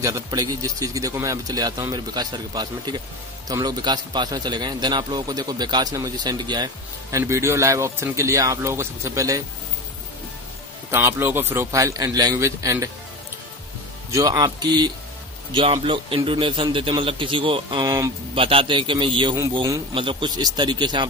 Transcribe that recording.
जरूरत पड़ेगी जिस चीज़ की। देखो मैं अभी चले जाता हूँ मेरे विकास सर के पास में, ठीक है। तो हम लोग विकास के पास में चले गए। Then आप लोगों को देखो विकास ने मुझे सेंड किया है। And video live option के लिए आप लोगों को सबसे पहले तो आप लोगों को profile and language and जो आप लोग इंट्रोडक्शन देते हैं, मतलब किसी को बताते हैं कि मैं ये हूँ वो हूँ, मतलब कुछ इस तरीके से आप।